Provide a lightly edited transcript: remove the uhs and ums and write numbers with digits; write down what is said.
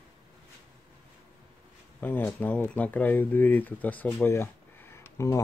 Понятно, вот на краю двери тут особо я много.